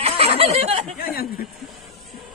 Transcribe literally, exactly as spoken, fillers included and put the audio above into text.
Ya, nyangkut.